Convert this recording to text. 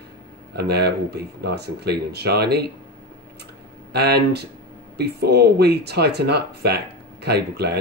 And there it will be nice and clean and shiny. And before we tighten up that cable gland,